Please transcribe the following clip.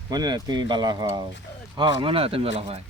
মনে হয় তুমি বালা হও। হ্যাঁ, মনে হয় তুমি ভালো হয়।